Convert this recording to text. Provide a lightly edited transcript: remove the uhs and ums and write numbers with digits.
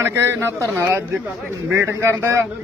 کے ایہناں دھرنا میٹنگ کرن دا آ۔